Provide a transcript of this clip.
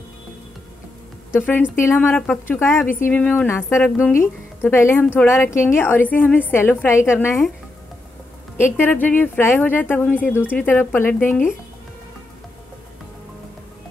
तो फ्रेंड्स, तिल हमारा पक चुका है। अब इसी में मैं वो नाश्ता रख दूंगी। तो पहले हम थोड़ा रखेंगे और इसे हमें सेलो फ्राई करना है। एक तरफ जब ये फ्राई हो जाए तब हम इसे दूसरी तरफ पलट देंगे।